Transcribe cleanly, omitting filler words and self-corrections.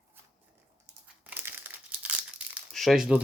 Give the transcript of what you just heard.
6 do